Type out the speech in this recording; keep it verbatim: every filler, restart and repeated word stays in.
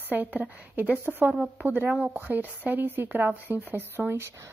etcétera. E dessa forma poderão ocorrer sérias e graves infecções.